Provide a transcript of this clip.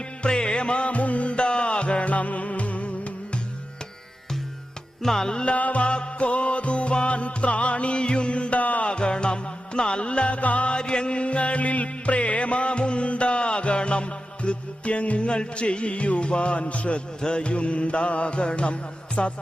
പ്രേമമുണ്ടാകണം. നല്ല വാക്കോതുവാൻ ത്രാണിയുണ്ടാകണം. നല്ല കാര്യങ്ങളിൽ പ്രേമമുണ്ടാകണം. കൃത്യങ്ങൾ ചെയ്യുവാൻ ശ്രദ്ധയുണ്ടാകണം.